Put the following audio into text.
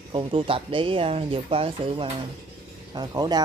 Cùng tu tập để vượt qua cái sự mà khổ đau.